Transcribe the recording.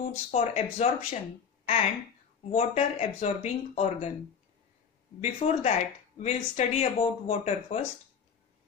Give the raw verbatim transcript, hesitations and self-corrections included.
Routes for absorption and water absorbing organ. Before that, we'll study about water first.